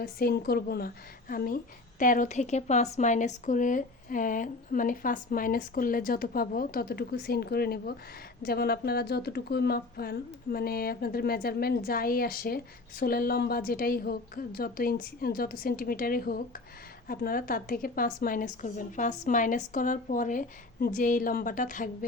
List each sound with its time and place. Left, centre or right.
0.0 s speech: left